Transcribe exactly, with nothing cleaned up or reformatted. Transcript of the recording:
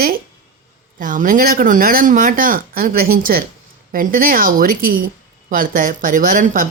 రామలింగడు అక్కడ ఉన్నాడన్నమాట అని గ్రహించారు. వెంటనే ఆ ఊరికి వాళ్ళ పరివారాన్ని పంప.